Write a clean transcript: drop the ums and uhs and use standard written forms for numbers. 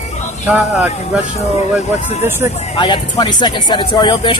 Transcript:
Congressional, what's the district? I got the 22nd Senatorial District.